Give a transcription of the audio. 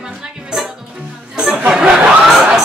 만나게 돼서 너무 감사합니다.